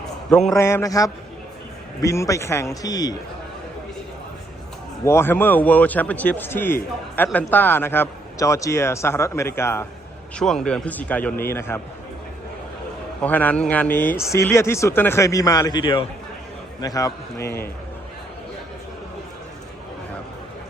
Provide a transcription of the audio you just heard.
โรงแรมนะครับ บินไปแข่งที่ Warhammer World Championships ที่แอตแลนตานะครับ จอร์เจีย สหรัฐอเมริกา ช่วงเดือนพฤศจิกายนนี้นะครับ เพราะฉะนั้นงานนี้ซีเรียสที่สุดตั้งแต่เคยมีมาเลยทีเดียวนะครับ นี่นะครับ